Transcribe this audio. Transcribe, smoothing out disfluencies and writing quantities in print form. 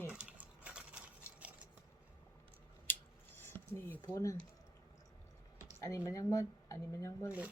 นี่อีกพูหนึ่ง อันนี้มันยังบ่เละ